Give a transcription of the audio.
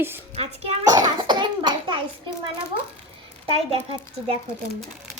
আজকে আমরা first time বাড়িতে আইসক্রিম বানাবো, তাই দেখাচ্ছি, দেখো তোমরা।